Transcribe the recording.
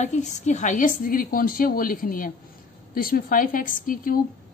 कि इसकी highest degree कौन सी है वो लिखनी है। तो इसमें 5x की क्यूब।